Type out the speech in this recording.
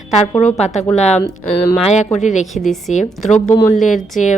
তারপরেও পাতাগুলা মায়া করে রেখে দিছি। দ্রব্যমূল্যের যে